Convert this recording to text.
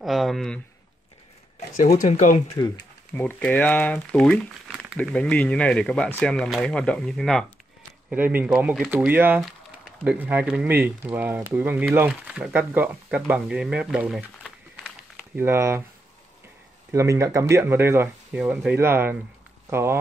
Sẽ hút chân công thử một cái túi đựng bánh mì như này để các bạn xem là máy hoạt động như thế nào. Thì đây mình có một cái túi đựng hai cái bánh mì và túi bằng ni lông đã cắt gọn, cắt bằng cái mép đầu này. Thì là mình đã cắm điện vào đây rồi, thì bạn thấy là có.